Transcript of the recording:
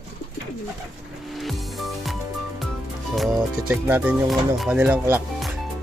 So, check natin yung ano, kanilang clock.